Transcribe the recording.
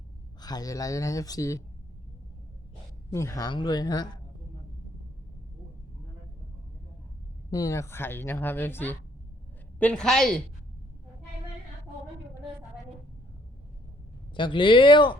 ไข่อะไรนะ FC มีหางด้วยนะฮะ นี่นะไข่นะครับ FC เป็นไข่ จากเลี้ยว